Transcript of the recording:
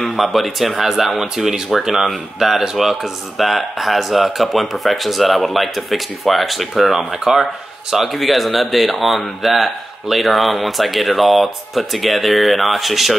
My buddy Tim has that one too, and he's working on that as well, because that has a couple imperfections that I would like to fix before I actually put it on my car. So I'll give you guys an update on that later on once I get it all put together, and I'll actually show